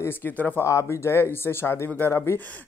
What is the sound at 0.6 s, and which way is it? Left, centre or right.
A man's voice, left.